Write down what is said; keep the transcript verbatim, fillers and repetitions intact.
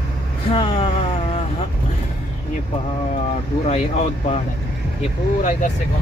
हाँ हाँ ये पहाड़ पूरा, ये औध पहाड़ है, ये पूरा इधर से।